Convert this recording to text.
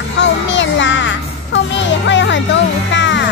后面啦，后面也会有很多舞蹈。